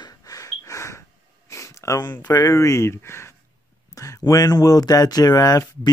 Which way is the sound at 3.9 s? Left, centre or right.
Left.